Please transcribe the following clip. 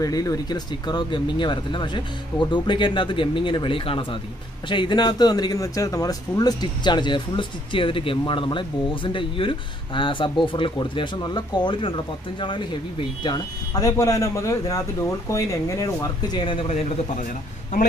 വെളിയിൽ ഒരിക്കലും സ്റ്റിക്കറോ ഗമ്മിങ്ങോ വരത്തില്ല. പക്ഷേ ഡ്യൂപ്ലിക്കേറ്റിനകത്ത് ഗമ്മിങ്ങിനെ വെളിയിൽ കാണാൻ സാധിക്കും. പക്ഷേ ഇതിനകത്ത് വന്നിരിക്കുന്നത് വെച്ചാൽ നമ്മുടെ ഫുള്ള് സ്റ്റിച്ചാണ് ചെയ്തത്. ഫുള്ള് സ്റ്റിച്ച് ചെയ്തിട്ട് ഗമ്മാണ് നമ്മളെ ബോസിന്റെ ഈ ഒരു സബ് ഓഫറിൽ കൊടുത്തതിന് ശേഷം നല്ല ക്വാളിറ്റി ഉണ്ട്. 10 ഇഞ്ചാണെങ്കിലും ഹെവി വെയിറ്റ് ആണ്. അതേപോലെ തന്നെ നമുക്ക് ഇതിനകത്ത് ഡോൾ കോയിൻ എങ്ങനെയാണ് വർക്ക് ചെയ്യണമെന്ന് കൂടെ ഞാനടുത്ത് പറഞ്ഞുതരാം. നമ്മൾ.